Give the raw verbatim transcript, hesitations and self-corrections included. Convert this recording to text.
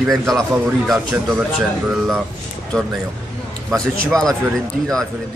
Diventa la favorita al cento per cento del torneo, ma se ci va la Fiorentina, la Fiorentina.